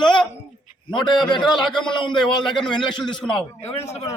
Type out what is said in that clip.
150 ఎకరాల ఆక్రమణలో ఉంది. వాళ్ళ దగ్గర నువ్వు ఎన్ని లక్షలు తీసుకున్నావు?